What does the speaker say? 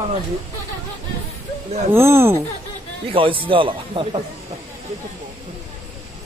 呜，一口就吃掉了。